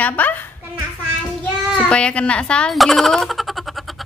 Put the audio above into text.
Apa? Kena salju. Supaya kena salju.